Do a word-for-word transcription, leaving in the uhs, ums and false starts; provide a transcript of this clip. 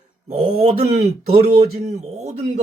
모든 더러워진 모든.